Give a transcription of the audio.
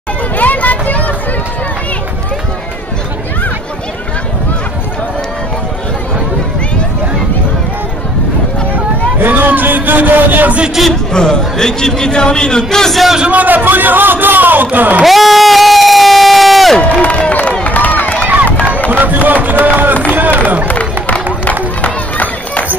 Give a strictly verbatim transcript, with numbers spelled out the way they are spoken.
Et donc les deux dernières équipes, l'équipe qui termine deuxième, je demande d'applaudir l'Entente. On a pu voir tout à l'heure à la finale.